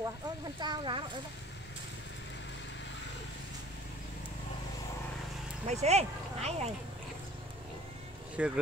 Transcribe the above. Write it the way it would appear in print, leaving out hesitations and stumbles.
Ủa, hắn trao ra rồi. Mày xe, ai này?